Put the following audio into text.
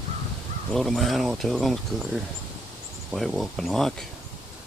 Hello to my animal totems, cougar, white wolf, and hawk.